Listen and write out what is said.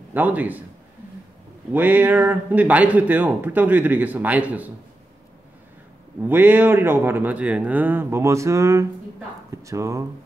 나온 적 있어요. Where. 근데 많이 틀렸대요. 불당주의들이 얘기했어. 많이 틀렸어. Where이라고 발음하지 얘는. 뭐뭇을 있다. 그쵸.